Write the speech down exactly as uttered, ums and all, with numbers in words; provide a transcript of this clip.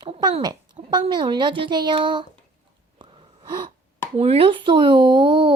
호빵맨, 호빵맨 올려주세요. 헉, 올렸어요.